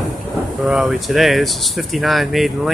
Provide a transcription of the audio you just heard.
Where are we today? This is 59 Maiden Lane.